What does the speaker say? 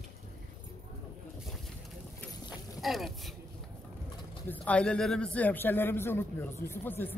Evet. Biz ailelerimizi, hemşerilerimizi unutmuyoruz. Yusuf'un sesi.